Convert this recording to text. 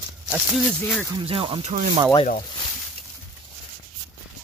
As soon as Xander comes out, I'm turning my light off.